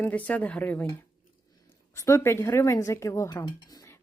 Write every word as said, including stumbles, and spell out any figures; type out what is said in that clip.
сімдесят гривень. сто п'ять гривень за кілограм.